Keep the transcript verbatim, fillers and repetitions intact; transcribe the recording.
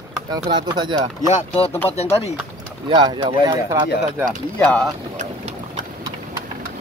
Yang seratus aja. Ya, ke tempat yang tadi. Ya, ya, ya, yang seratus iya. aja. Iya.